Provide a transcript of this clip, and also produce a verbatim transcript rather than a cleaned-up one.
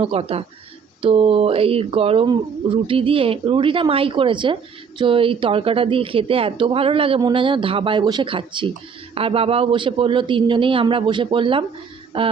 কথা। তো এই গরম রুটি দিয়ে, রুটিটা মাই করেছে, তো এই তড়কাটা দিয়ে খেতে এত ভালো লাগে, মনে হয় যেন ধাবায় বসে খাচ্ছি। আর বাবাও বসে পড়লো, তিনজনেই আমরা বসে পড়লাম।